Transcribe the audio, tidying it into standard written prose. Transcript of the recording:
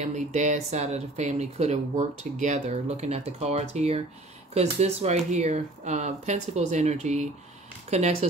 Family, dad's side of the family could have worked together. Looking at the cards here, because this right here, Pentacles energy connects.